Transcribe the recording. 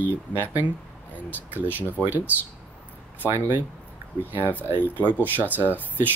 Mapping and collision avoidance. Finally, we have a global shutter fish.